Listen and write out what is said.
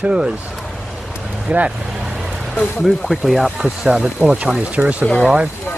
Tours. Look at that. Move quickly up because all the Chinese tourists have arrived.